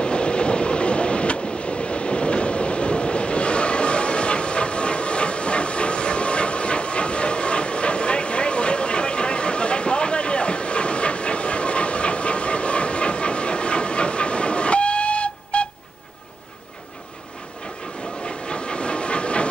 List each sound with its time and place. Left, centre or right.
0.0 s train: left
18.2 s train: left